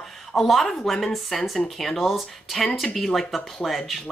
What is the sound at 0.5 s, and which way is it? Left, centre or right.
A woman's voice, centre.